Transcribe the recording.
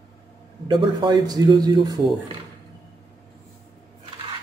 55004.